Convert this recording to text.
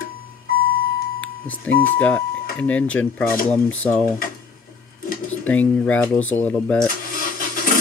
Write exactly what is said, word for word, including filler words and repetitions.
This thing's got an engine problem, so this thing rattles a little bit.